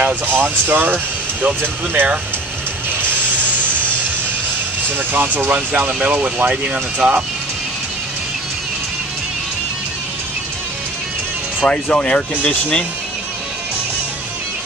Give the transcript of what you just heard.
Has OnStar built into the mirror. Center console runs down the middle with lighting on the top. Trizone air conditioning.